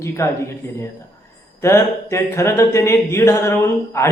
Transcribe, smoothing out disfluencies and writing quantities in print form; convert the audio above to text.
काळजी घेतलेली आहे आता. तर ते खरं तर त्याने 1,500हून.